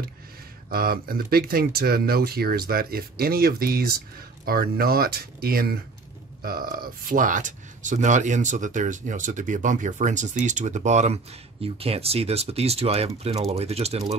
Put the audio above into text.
And the big thing to note here is that if any of these are not in flat, so not in so that there's, you know, so there'd be a bump here. For instance, these two at the bottom, you can't see this, but these two I haven't put in all the way. They're just in a little.